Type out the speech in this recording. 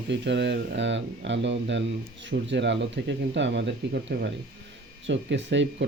কম্পিউটারের আলো, দেন সূর্যের আলো থেকে কিন্তু আমাদের কি করতে পারি, চোখকে সেভ।